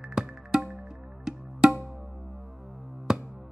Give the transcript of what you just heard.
(no speech)